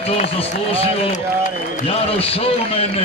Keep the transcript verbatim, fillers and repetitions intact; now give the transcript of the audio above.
To zaslužio Jaro Showman.